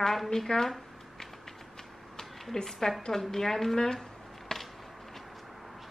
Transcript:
Karmica rispetto al DM.